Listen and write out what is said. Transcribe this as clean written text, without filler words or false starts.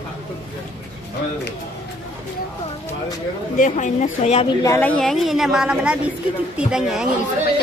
देखो, इनने सोयाबीन ले लई हैंगी, इन्हें मालूम ना 20 की कितनी दई हैंगी।